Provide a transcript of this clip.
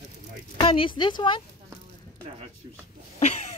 Honey, is this one? No, it's too small.